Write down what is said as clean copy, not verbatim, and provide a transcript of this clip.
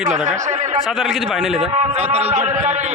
घेतला होता का? साताराला किती फायनल येतं?